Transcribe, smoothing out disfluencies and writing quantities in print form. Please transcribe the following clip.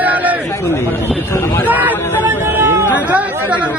Jai Telangana.